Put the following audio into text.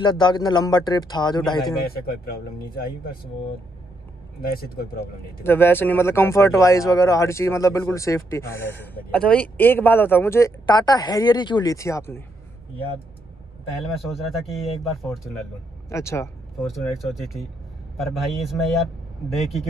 लद्दाख इतना लंबा ट्रिप था जो 2.5 3 वैसे कोई प्रॉब्लम नहीं आई, बस वो वैसे तो कोई प्रॉब्लम नहीं थी। जब वैसे नहीं, मतलब कंफर्ट वाइज वगैरह हर चीज़ मतलब बिल्कुल सेफ्टी। हाँ, वैसे। अच्छा भाई एक बात बताओ मुझे, टाटा हैरियर ही क्यों ली थी आपने? यार पहले मैं सोच रहा था कि एक बार फॉर्च्यूनर लूँ। अच्छा। फॉर्च्यूनर सोची थी, पर भाई इसमें यार देखी कि।